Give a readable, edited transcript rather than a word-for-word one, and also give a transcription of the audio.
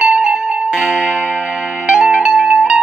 (no speech)